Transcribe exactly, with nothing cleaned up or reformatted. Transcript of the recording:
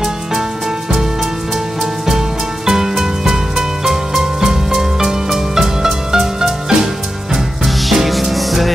She's the same.